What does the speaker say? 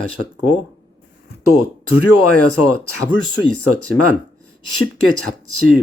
하셨고 또 두려워하여서 잡을 수 있었지만 쉽게 잡지